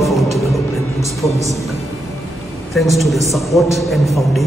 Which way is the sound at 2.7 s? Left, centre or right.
Centre.